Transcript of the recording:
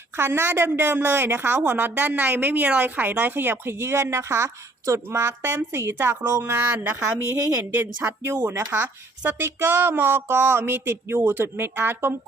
คันหน้าเดิมๆเลยนะคะ หัวน็อตด้านในไม่มีรอยไขรอยขยับเขยื้อนนะคะ จุด mark แต้มสีจากโรงงานนะคะ มีให้เห็นเด่นชัดอยู่นะคะ สติกเกอร์มกมีติดอยู่จุดเม็ดอาร์ตก